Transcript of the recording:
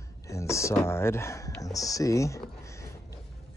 Inside and see.